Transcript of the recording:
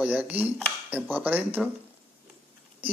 Aquí, empuja para adentro.